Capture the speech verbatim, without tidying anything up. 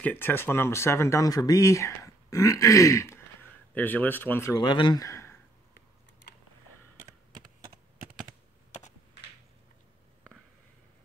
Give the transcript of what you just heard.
Get Tesla number seven done for B. There's your list, one through eleven.